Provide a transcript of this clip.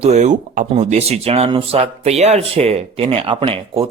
તો એવું આપણું દેશી ચણાનું શાક તૈયાર છે. તેને આપણે.